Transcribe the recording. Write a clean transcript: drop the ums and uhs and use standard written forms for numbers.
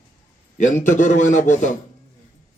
ఎంత దూరమైనా పోతాం.